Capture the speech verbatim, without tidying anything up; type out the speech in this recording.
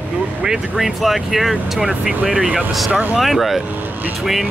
Wave the green flag here, two hundred feet later you got the start line. Right. Between.